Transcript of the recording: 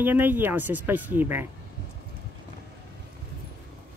Я наелся, спасибо.